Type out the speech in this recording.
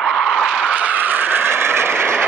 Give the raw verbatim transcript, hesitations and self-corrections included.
(no speech)